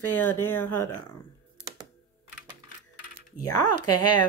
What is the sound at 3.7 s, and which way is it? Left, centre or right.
Speech, left.